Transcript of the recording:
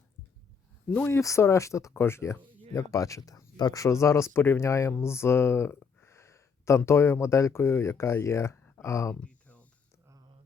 Ну і все решта також є, як бачите. Так що зараз порівняємо з тантою моделькою, яка є.